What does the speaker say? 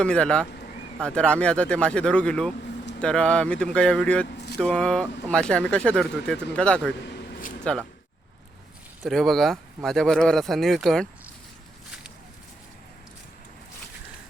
कमी झाला. तर आम्ही आता ते मासे धरू गेलो. तर मी तुमका या व्हिडिओत तो मासे आम्ही कसे धरतो ते तुमका दाखवतो. चला तर हे बघा, माझ्याबरोबर असा निळकंठ.